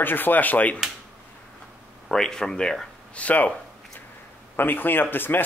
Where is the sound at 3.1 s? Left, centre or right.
Left.